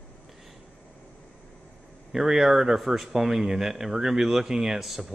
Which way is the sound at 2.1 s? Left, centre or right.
Centre.